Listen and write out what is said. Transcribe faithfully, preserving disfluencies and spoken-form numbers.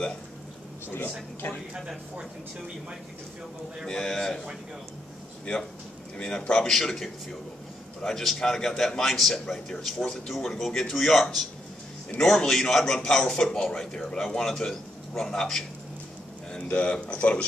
That. No doubt. Second quarter, you had that fourth and two. You might kick the field goal there. Yeah. Why'd you go? Yep. I mean, I probably should have kicked the field goal, but I just kind of got that mindset right there. It's fourth and two. We're going to go get two yards. And normally, you know, I'd run power football right there, but I wanted to run an option. And uh, I thought it was.